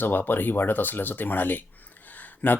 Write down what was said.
वापरही वाढत असल्याचं ते म्हणाले.